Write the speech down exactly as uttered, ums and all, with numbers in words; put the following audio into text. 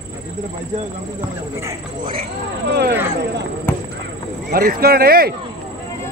Risk.